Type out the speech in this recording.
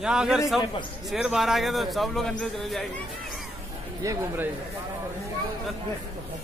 यहाँ अगर सब शेर बाहर आ गए तो सब लोग अंदर चले जाएंगे। ये घूम रहे हैं।